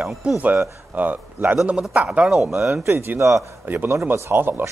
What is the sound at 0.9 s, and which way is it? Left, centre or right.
Speech, right.